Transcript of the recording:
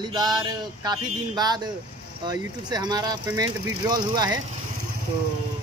पहली बार काफ़ी दिन बाद यूट्यूब से हमारा पेमेंट विड्रॉल हुआ है। तो।